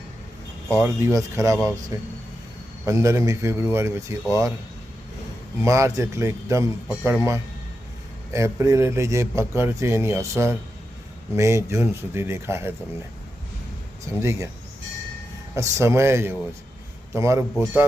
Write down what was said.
ઓર દિવસ ખરાબ આવશે. 15મી ફેબ્રુઆરી પછી ઓર. માર્ચ એટલે એકદમ પકડમાં. એપ્રિલ એટલે જે પકડ છે એની અસર મે જૂન સુધી દેખાશે તમને. સમજી ગયા? આ સમય જ એવો છે. તમારું પોતાનું.